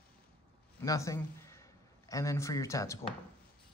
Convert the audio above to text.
Nothing. And then for your tactical.